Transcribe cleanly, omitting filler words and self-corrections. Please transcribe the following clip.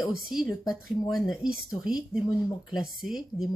Aussi le patrimoine historique des monuments classés, des